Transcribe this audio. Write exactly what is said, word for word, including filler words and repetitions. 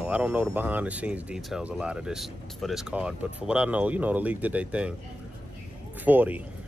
I don't know the behind the scenes details a lot of this for this card, but for what I know, you know, the league did their thing. forty.